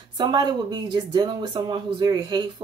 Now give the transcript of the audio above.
Somebody will be just dealing with someone who's very hateful.